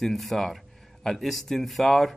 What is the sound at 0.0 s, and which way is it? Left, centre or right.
Speech, centre.